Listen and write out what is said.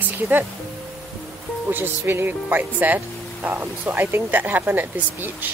Executed, which is really quite sad. So I think that happened at this beach.